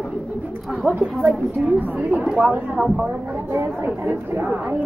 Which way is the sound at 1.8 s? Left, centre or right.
Right.